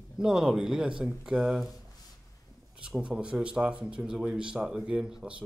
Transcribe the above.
No, not really. I think just going from the first half in terms of the way we started the game, that's